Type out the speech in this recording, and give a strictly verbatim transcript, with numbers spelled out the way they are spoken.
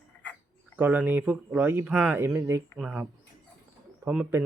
กรณีพวก ร้อยยี่สิบห้า เอ็ม เอส เอ็กซ์ นะครับ เพราะมันเป็น